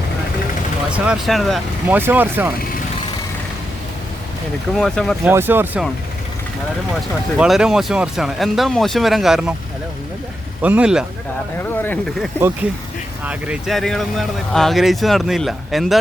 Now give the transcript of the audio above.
മോശം വർഷമാണിതാ. മോശം വർഷമാണ്. എനിക്ക് മോശം വർഷം. മോശം വർഷമാണ്. വളരെ മോശം വർഷം. വളരെ മോശം വർഷമാണ്. എന്താണ് മോശം വരാൻ കാരണം? അല്ല, ഒന്നുമില്ല. ഒന്നുമില്ല. കാരണങ്ങൾ കുറേ ഉണ്ട്. ഓക്കെ. ആഗ്രഹിച്ച കാര്യങ്ങളൊന്നും നടന്നില്ല. ആഗ്രഹിച്ച് നടന്നില്ല. എന്താ?